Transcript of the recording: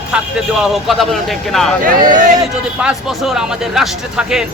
থাকতে দেওয়া হোক। কথা বলেন ঠিক কিনা? তিনি যদি 5 বছর আমাদের রাষ্ট্রে থাকেন।